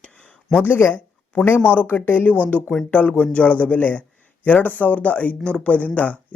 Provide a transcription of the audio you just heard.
ಮೊದಲಿಗೆ ಪುಣೆ ಮಾರುಕಟ್ಟೆಯಲ್ಲಿ ಒಂದು ಕ್ವಿಂಟಲ್ ಗೊಂಜಾಳದ ಬೆಲೆ 2500 ರೂಪಾಯಿದಿಂದ.